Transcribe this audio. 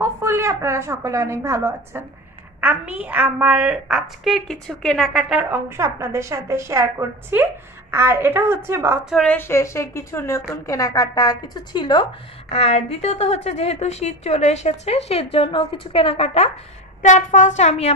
Hopefully আপনারা সকলে অনেক ভালো আছেন। আমি আমার আজকের কিছু কেনাকাটার অংশ আপনাদের সাথে শেয়ার করছি। আর এটা হচ্ছে বছরের শেষে কিছু নতুন কেনাকাটা কিছু ছিল, আর দ্বিতীয়ত হচ্ছে যেহেতু শীত চলে এসেছে সেজন্য কিছু কেনাকাটা। তো অ্যাট ফার্স্ট আমি